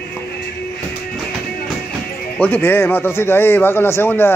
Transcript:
Último, bien, motorcito ahí, va con la segunda.